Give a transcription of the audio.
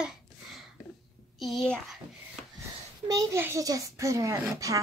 Yeah. Maybe I should just put her out in the